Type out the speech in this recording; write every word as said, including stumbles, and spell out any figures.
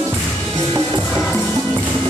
(no speech)